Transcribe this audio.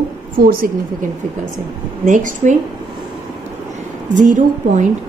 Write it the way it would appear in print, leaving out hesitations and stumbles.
4 significant figures है। Next में 0.